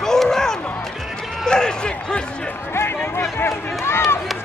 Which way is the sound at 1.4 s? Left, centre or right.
Centre.